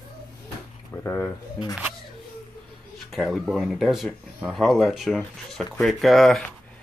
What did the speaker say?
But yeah, it's Cali boy in the desert. I'll holla at you. Just a quick.